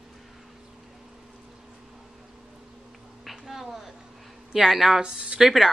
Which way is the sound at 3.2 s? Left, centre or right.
Centre.